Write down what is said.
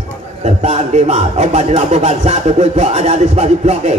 Tertahan Dimas, umpan dilambungkan satu quick ball, ada antisipasi blocking.